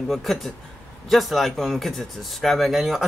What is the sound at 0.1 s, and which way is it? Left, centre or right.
Speech, centre.